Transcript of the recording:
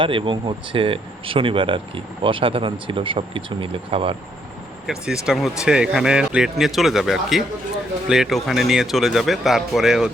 এবং হচ্ছে শনিবার আর কি। অসাধারণ ছিল সব কিছু মিলে খাবার। সিস্টেম হচ্ছে এখানে প্লেট নিয়ে চলে যাবে আর কি, প্লেট ওখানে নিয়ে চলে যাবে, তারপরে।